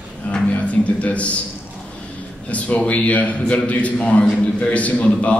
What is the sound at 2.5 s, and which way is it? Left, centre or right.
A man's voice, left.